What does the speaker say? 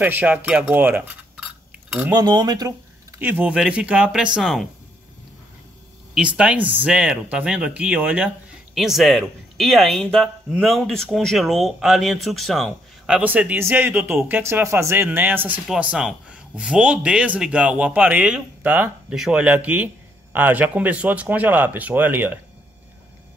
Fechar aqui agora o manômetro e vou verificar a pressão. Está em zero, tá vendo aqui, olha, em zero. E ainda não descongelou a linha de sucção. Aí você diz, e aí, doutor, o que é que você vai fazer nessa situação? Vou desligar o aparelho, tá? Deixa eu olhar aqui. Ah, já começou a descongelar, pessoal, olha ali, ó.